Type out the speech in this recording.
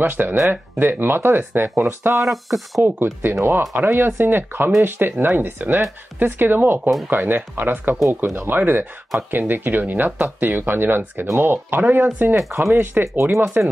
ましたよね。で、またですね、このスターラックス航空っていうのは、アライアンスにね、加盟してないんですよね。ですけども、今回ね、アラスカ航空のマイルで発見できるようになったっていう感じなんですけども、アライアンスにね、加盟しておりません。